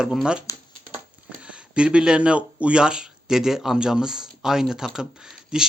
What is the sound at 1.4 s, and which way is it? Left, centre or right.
Speech, right.